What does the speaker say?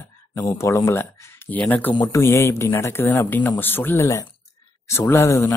நம்ம புலம்பல. எனக்கு மட்டும் ஏன் இப்படி நடக்குதுன்னு அப்படின்னு நம்ம சொல்லலை. சொல்லாததுனால.